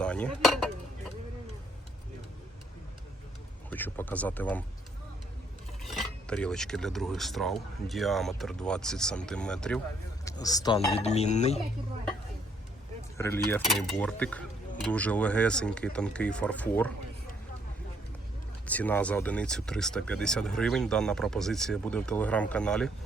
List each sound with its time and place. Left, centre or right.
0.0 s cutlery: centre
3.7 s speech: centre
5.8 s speech: centre; by 11.6 s left
13.1 s speech: centre
18.6 s speech: centre